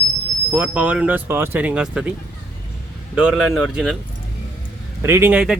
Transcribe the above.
Four power windows, power steering వస్తుంది. డోర్లన్నీ original. Reading అయితే.